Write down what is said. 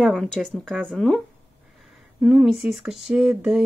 Честно казано, но ми се искаше да